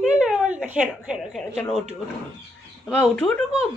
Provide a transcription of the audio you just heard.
খেয়ে নাও, খেয়ে নাও, খেয়ে নাও, চলো উঠো উঠো, বাবা উঠো উঠো গো।